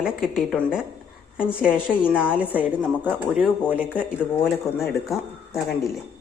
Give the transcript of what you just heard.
കിട്ടിയിട്ടുണ്ട്. അതിന് ശേഷം ഈ നാല് സൈഡ് നമുക്ക് ഒരുപോലെയൊക്കെ ഇതുപോലൊക്കെ ഒന്ന് എടുക്കാം. ഇതാ കണ്ടില്ലേ.